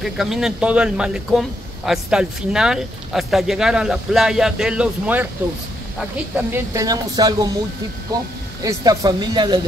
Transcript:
Que caminen todo el malecón hasta el final, hasta llegar a la playa de los Muertos. Aquí también tenemos algo muy típico, esta familia de